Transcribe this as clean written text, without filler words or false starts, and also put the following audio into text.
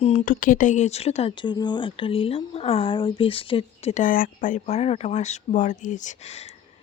একটু কেটে গিয়েছিলো, তার জন্য একটা নিলাম। আর ওই ব্রেসলেট যেটা এক পায়ে পরার, ওটা আমার বর দিয়েছে।